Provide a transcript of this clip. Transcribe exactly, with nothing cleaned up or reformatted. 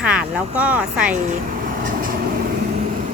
ถ่านแล้วก็ใส่